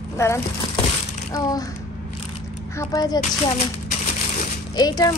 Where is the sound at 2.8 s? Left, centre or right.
Centre.